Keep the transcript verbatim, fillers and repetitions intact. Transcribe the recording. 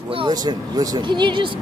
Listen, listen. Can you just